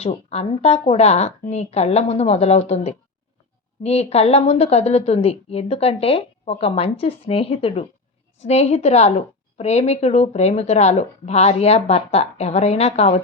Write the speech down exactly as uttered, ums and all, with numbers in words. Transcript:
అంతా కూడా నీ కళ్ళ ముందు మొదలవుతుంది, నీ కళ్ళ ముందు కదులుతుంది. ఎందుకంటే ఒక మంచి స్నేహితుడు, స్నేహితురాలు, ప్రేమికుడు, ప్రేమికురాలు, భార్య, భర్త ఎవరైనా కావచ్చు.